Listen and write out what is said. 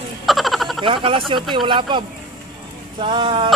Kaya Calasiao, wala pa. Sa